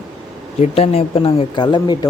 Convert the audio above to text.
Return இப்போ நாங்கள் கிளம்பிட்டோம்.